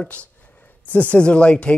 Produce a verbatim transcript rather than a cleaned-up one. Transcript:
It's the scissor leg take.